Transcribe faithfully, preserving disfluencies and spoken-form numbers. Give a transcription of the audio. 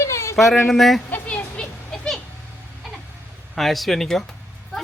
പറയണെന്നേ. ആ, യശ്വി എണിക്കോ.